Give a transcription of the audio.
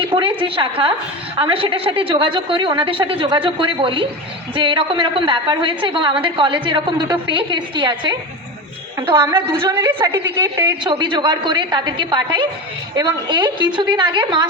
মেদিনীপুরের যে শাখা, আমরা সেটার সাথে যোগাযোগ করি, ওনাদের সাথে যোগাযোগ করে বলি যে এরকম এরকম ব্যাপার হয়েছে এবং আমাদের কলেজে এরকম দুটো ফেক এসটি আছে। তো আমরা দুজনেরই সার্টিফিকেটের ছবি জোগাড় করে তাদেরকে পাঠাই এবং এই কিছুদিন আগে মাস